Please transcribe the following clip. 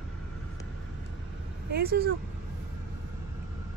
إيه زوزو.